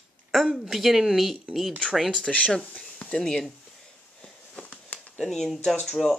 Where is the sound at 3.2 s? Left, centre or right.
Centre.